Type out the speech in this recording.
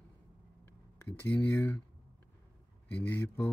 Continue. Enable.